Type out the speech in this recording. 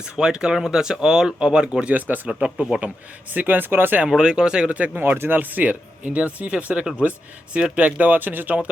White কালারের মধ্যে আছে, all over gorgeous কাজ করা, top to bottom sequence করা আছে, এমব্রয়ডারি করা আছে। এগুলো হচ্ছে একদম অরিজিনাল সিয়ের ইন্ডিয়ান সি ফেপসের একটা ড্রেস। সিয়ের ট্যাগ দেওয়া আছে, নিচে চমৎকার।